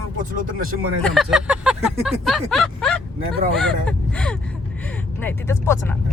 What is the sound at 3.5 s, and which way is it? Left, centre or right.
Speech, centre.